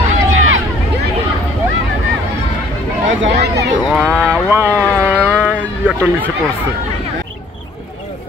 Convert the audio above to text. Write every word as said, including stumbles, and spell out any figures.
একটা নিচে পড়ছে।